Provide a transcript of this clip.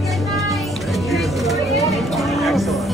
Excellent.